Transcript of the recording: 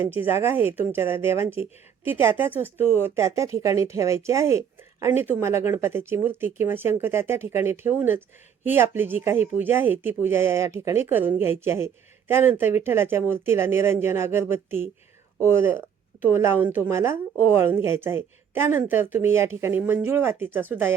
जागा आहे तुमच्या देवांची, ती त्या त्याच वस्तू त्या त्या ठिकाणी ठेवायची आहे आणि तुम्हाला गणपतीची मूर्ती किंवा शंख त्या त्या ठिकाणी ठेवूनच ही आपली जी काही पूजा आहे ती पूजा या या ठिकाणी करून घ्यायची आहे. त्यानंतर विठ्ठलाच्या मूर्तीला निरंजन, अगरबत्ती और तो लावून तुम्हाला ओवाळून घ्यायचा आहे. त्यानंतर तुम्ही या ठिकाणी मंजूळ वातीचा सुद्धा.